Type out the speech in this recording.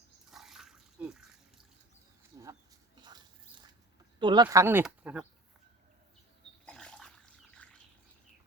นะครับ ต้นละถังนี่นะครับ